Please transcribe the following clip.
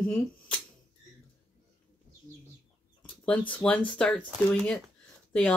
Once one starts doing it, they